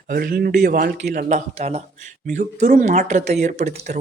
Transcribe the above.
அவர்களினுடைய வாழ்க்கையில் அல்லாஹு தாலா மிக பெரும் மாற்றத்தை ஏற்படுத்தி தருவான்.